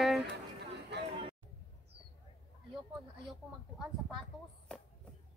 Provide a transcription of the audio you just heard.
Ayoko magkuan sapatos.